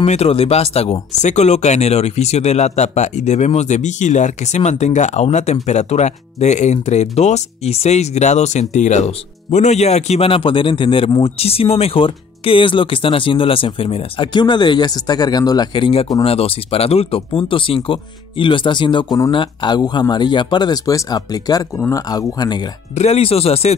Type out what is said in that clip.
Metro de vástago se coloca en el orificio de la tapa y debemos de vigilar que se mantenga a una temperatura de entre 2 y 6 grados centígrados. Bueno, ya aquí van a poder entender muchísimo mejor qué es lo que están haciendo las enfermeras. Aquí una de ellas está cargando la jeringa con una dosis para adulto, 0.5, y lo está haciendo con una aguja amarilla para después aplicar con una aguja negra. Realizó su asepsia.